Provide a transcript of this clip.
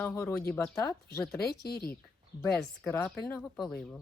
На городі батат вже третій рік, без крапельного поливу.